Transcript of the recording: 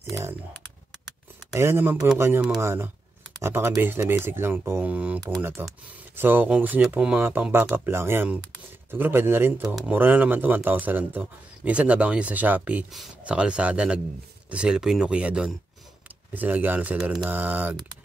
Ayan. Ayan naman po yung kanyang mga ano. Napaka-basic na basic lang pong phone na to. So, kung gusto niyo pong mga pang backup lang, ayan. Siguro pwede na rin to. Mura na naman to, 1,000 lang to. Minsan nabangan niyo sa Shopee, sa kalsada, nag-sale po yung Nokia doon. Minsan nag-ano sila ron, nag